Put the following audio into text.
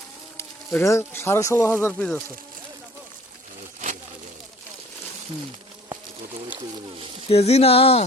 এটা 16,500 পিস আছে। কেজি না।